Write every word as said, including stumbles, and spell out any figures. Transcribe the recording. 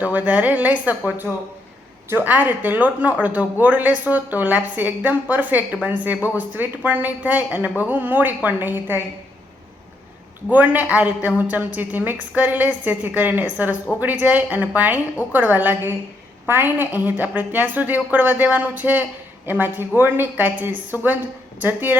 તો વધારે લઈ શકો છો. જો આ રીતે લોટનો અડધો ગોળ લેશો તો લાપસી એકદમ પરફેક્ટ બનશે, બહુ સ્વીટ પણ નહીં થાય અને બહુ મોડી પણ નહીં થાય. ગોળને આ રીતે હું ચમચીથી મિક્સ કરી લઈશ, જેથી કરીને સરસ ઓગળી જાય અને પાણી ઉકળવા લાગે. પાણીને અહીં આપણે ત્યાં સુધી ઉકળવા દેવાનું છે, એમાંથી ગોળની કાચી સુગંધ જતી.